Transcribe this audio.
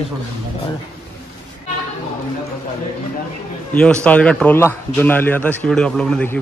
ये उस्ताद का ट्रोला जो नया लिया था, इसकी वीडियो आप लोगों ने देखी।